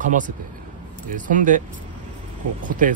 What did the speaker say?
かませて、そんでこう固定。